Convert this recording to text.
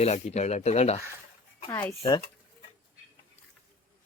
ആക്കിയിട്ടുള്ള കണ്ടാ.